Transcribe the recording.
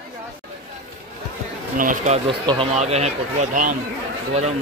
नमस्कार दोस्तों, हम आ गए हैं कोटवा धाम। कोटवा धाम।